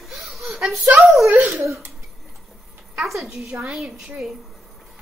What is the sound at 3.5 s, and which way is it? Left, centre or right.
Speech, right.